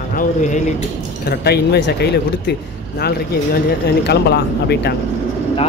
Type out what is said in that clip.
ஆனால் ஒரு ஹைலைட்டு, கரெக்டாக இன்வாய்ஸை கையில் கொடுத்து 4:30க்கு நீ கிளம்பலாம் அப்படின்ட்டாங்க.